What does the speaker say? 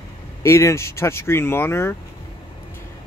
8-inch touchscreen monitor.